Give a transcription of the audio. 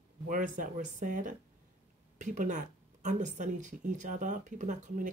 Words that were said, people not understanding each other, people not communicating.